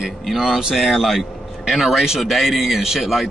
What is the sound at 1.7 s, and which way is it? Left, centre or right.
Speech, centre.